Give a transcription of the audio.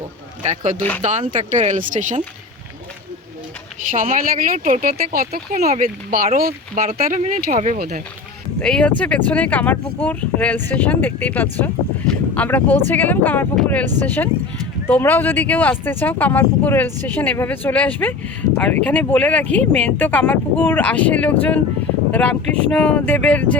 দেখো দুর্দান্ত একটা রেল স্টেশন। সময় লাগলো টোটোতে কতক্ষণ হবে, 12-13 মিনিট হবে বোধহয়। তো এই হচ্ছে পেছনে কামারপুকুর রেল স্টেশন, দেখতেই পাচ্ছ। আমরা পৌঁছে গেলাম কামারপুকুর রেল স্টেশন। তোমরাও যদি কেউ আসতে চাও কামারপুকুর রেল স্টেশন এভাবে চলে আসবে। আর এখানে বলে রাখি, মেন তো কামারপুকুর আসে লোকজন রামকৃষ্ণ দেবের যে